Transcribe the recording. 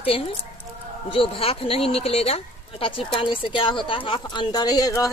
हैं जो भाप नहीं निकलेगा। आटा चिपकाने से क्या होता है, भाप अंदर ही रह।